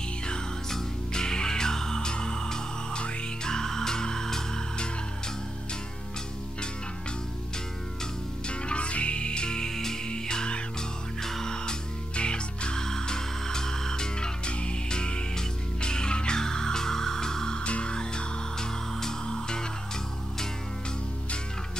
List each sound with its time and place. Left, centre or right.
0.7 s music: centre
8.5 s music: left
11.2 s music: centre
12.2 s music: left
17.6 s music: left